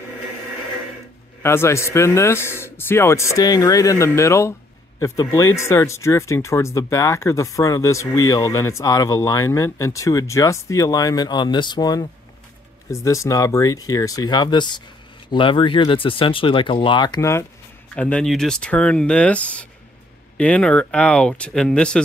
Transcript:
As I spin this, see how it's staying right in the middle? If the blade starts drifting towards the back or the front of this wheel, then it's out of alignment. And to adjust the alignment on this one is this knob right here. So you have this lever here that's essentially like a lock nut, and then you just turn this in or out, and this is